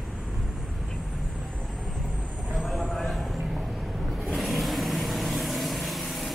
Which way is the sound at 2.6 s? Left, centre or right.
Centre.